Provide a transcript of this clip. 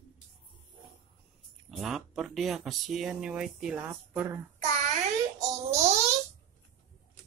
Lapar dia, kasihan nih Whitey lapar. Kan ini.